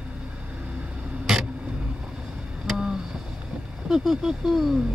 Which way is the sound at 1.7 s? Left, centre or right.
Centre.